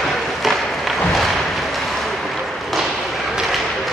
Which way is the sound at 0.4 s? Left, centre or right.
Centre.